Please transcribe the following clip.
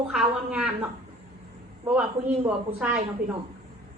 ขาวๆ งามๆ เนาะ บ่ว่าผู้หญิงบ่ว่าผู้ชายเนาะพี่น้อง